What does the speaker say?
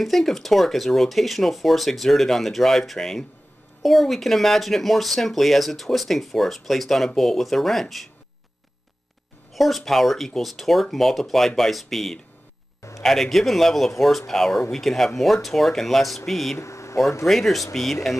Think of torque as a rotational force exerted on the drivetrain, or we can imagine it more simply as a twisting force placed on a bolt with a wrench. Horsepower equals torque multiplied by speed. At a given level of horsepower, we can have more torque and less speed, or greater speed and